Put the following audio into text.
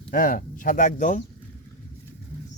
হ্যাঁ, সাদা একদম।